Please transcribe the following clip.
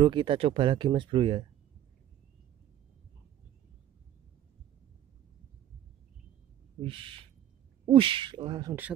Bro, kita coba lagi Mas Bro ya. Wish, wush, langsung.